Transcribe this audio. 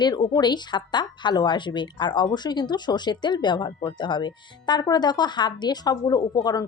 এর উপরেই স্বাদটা ভালো আসবে। আর অবশ্যই কিন্তু সর্ষের তেল ব্যবহার করতে হবে। তারপরে দেখো হাত দিয়ে সবগুলো উপকরণ।